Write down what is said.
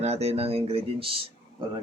Natin ang ingredients para.